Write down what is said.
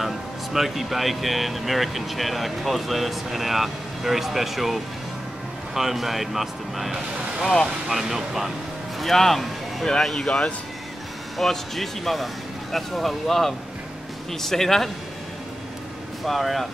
Smoky bacon, American cheddar, cos lettuce, and our very special homemade mustard mayo. Oh. On a milk bun. Yum. Look at that, you guys. Oh, it's juicy, mother. That's what I love. Can you see that? Far out.